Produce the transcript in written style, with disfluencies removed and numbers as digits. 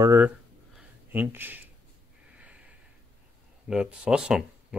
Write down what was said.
Inch. That's awesome.